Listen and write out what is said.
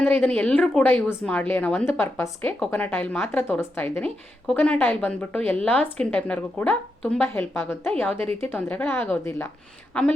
ಅಂದರೆ ಇದನ್ನು ಎಲ್ಲರೂ ಕೂಡ ಯೂಸ್ ಮಾಡಲಿ ಅನ್ನೋ ಒಂದು ಪರ್ಪಸ್ಗೆ ಕೊಕೊನಟ್ ಆಯಿಲ್ ಮಾತ್ರ ತೋರಿಸ್ತಾ ಇದ್ದೀನಿ. ಕೊಕೊನಟ್ ಆಯಿಲ್ ಬಂದ್ಬಿಟ್ಟು ಎಲ್ಲ ಸ್ಕಿನ್ ಟೈಪ್ನವ್ರಿಗೂ ಕೂಡ ತುಂಬ ಹೆಲ್ಪ್ ಆಗುತ್ತೆ, ಯಾವುದೇ ರೀತಿ ತೊಂದರೆಗಳಾಗೋದಿಲ್ಲ. ಆಮೇಲೆ.